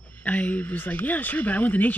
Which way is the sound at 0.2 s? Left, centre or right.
Left.